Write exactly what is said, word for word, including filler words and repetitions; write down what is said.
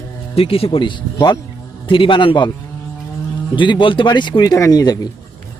তুই কিসে পড়িস বল? থ্রি বানান বল, যদি বলতে পারিস কুড়ি টাকা নিয়ে যাবি।